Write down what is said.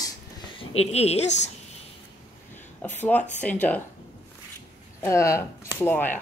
It is a Flight Centre flyer.